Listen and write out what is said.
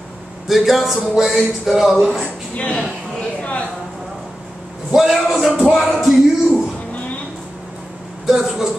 They got some ways that are alike. Yeah, that's right. If whatever's important to you, that's what's